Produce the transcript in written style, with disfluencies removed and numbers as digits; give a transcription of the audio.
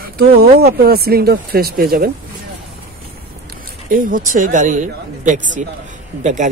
তো আপনারা সিলিংটা ফ্রেশ পেয়ে যাবেন। এই হচ্ছে গাড়ির ব্যাক সিট। গাড়ি।